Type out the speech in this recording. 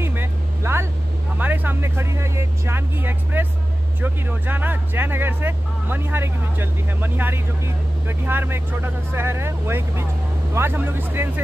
में फिलहाल हमारे सामने खड़ी है ये जानकी एक्सप्रेस, जो कि रोजाना जयनगर से मनिहारी के बीच चलती है। मनिहारी जो कि कटिहार में एक छोटा सा शहर है, वहीं के बीच। तो आज हम लोग इस ट्रेन से